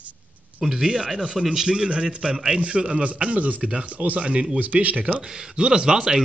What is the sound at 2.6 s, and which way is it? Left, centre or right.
A man's voice, right.